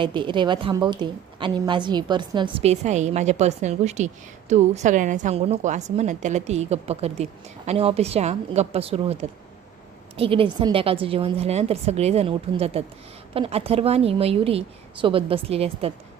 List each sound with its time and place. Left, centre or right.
0.0 s a woman's voice: centre
10.2 s a woman's voice: right